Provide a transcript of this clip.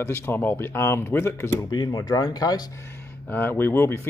This time I'll be armed with it because it'll be in my drone case. We will be